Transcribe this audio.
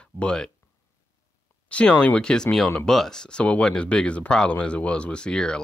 But she only would kiss me on the bus, so it wasn't as big as a problem as it was with Sierra.